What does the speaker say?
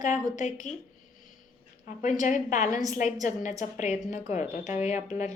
काय होतं आहे की आपण ज्यावेळी बॅलन्स लाईफ जगण्याचा प्रयत्न करतो, त्यावेळी आपला.